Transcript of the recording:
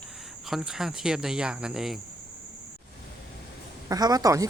ค่อนข้างเทียบได้ยากนั่นเอง นะครับมาต่อที่